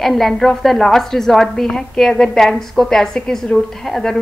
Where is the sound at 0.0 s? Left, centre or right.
Centre.